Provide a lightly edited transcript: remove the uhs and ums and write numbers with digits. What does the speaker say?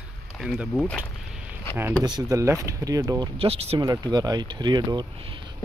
In the boot, and this is the left rear door, just similar to the right rear door.